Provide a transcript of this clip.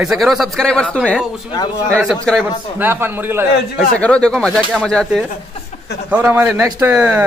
ऐसा करो सब्सक्राइबर्स तुम्हें, सब्सक्राइबर्स ऐसा करो, देखो मजा क्या मजा आते हैं। और हमारे नेक्स्ट।